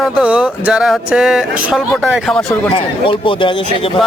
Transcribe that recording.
তো যারা হচ্ছে স্বল্প টাকায় খামার শুরু করছে, অল্প দেখা যাচ্ছে যে। বা